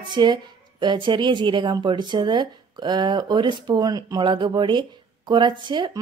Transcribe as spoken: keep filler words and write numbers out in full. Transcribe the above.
ചെറിയ ജീരകം പൊടിച്ചത്, ഒരു സ്പൂൺ മുളക് പൊടി, കുറച്ച്.